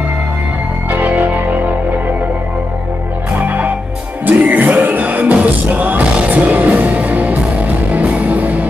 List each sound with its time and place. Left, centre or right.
0.8 s music: right
3.4 s music: right